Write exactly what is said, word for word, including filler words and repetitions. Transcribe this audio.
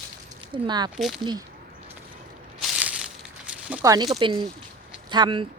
ขึ้นมาปุ๊บนี่ เมื่อก่อนนี่ก็เป็น ทำ